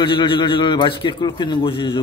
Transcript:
지글지글지글 맛있게 끓고 있는 곳이죠.